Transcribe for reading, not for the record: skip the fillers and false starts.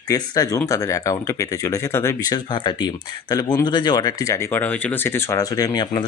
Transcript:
3রা June তাদের অ্যাকাউন্টে পেতে চলেছে তাদের বিশেষ ভাতাটি। তাহলে বন্ধুরা, যে অর্ডারটি জারি করা হয়েছিল সেটি সরাসরি আমি আপনাদের